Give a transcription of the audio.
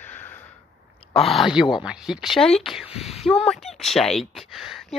Oh, you want my dick shake? You want my dick shake? You